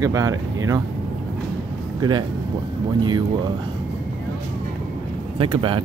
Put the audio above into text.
About it, you know. Good at when you think about.